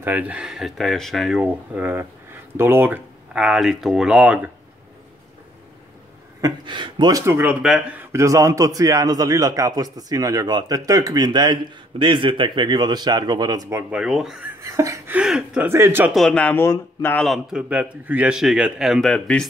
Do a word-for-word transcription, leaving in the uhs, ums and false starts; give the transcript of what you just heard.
Egy, egy teljesen jó ö, dolog, állítólag. Most ugrott be, hogy az antocián az a lila káposzta színanyaga. Tehát tök mindegy, nézzétek meg, mi van a sárga barackbakban, jó? Az én csatornámon nálam többet hülyeséget ember biztos.